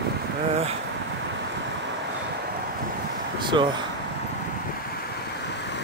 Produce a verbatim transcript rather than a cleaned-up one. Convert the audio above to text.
Uh, so.